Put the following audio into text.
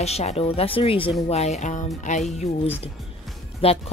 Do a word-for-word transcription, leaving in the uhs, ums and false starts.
Eyeshadow. That's the reason why um I used that.